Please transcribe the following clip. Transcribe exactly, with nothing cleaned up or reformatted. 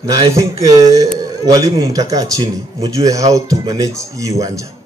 Na I think eh, walimu mtakaa chini mjue how to manage hii uwanja.